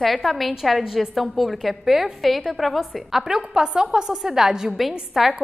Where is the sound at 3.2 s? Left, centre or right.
Right.